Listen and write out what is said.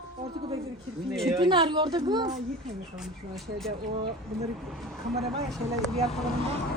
Orta göbekleri kirpi. Kirpi ne arıyor orada kız? Bunlar yıkmamış olmuşlar şeyde o bunları kamera var ya şeyler evi arkalarında.